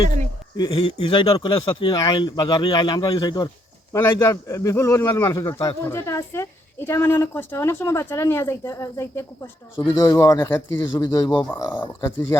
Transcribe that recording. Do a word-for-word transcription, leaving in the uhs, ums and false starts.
এই সাইডের কলেজ ছাত্রী আইন, বাজারি আইন, আমরা এই সাইডের মানে এটা বিপুল পরিমাণে মানুষের যাতায়াত করে। যেটা আছে এটা মানে অনেক কষ্ট, অনেক সময় বাচ্চারা নিয়ে যাইতে যাইতে খুব কষ্ট। সুবিধা হইব, মানে খেত কৃষি সুবিধা হইব, খেত কৃষি।